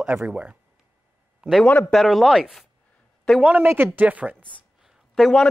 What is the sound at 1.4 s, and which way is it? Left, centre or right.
A man's voice, centre.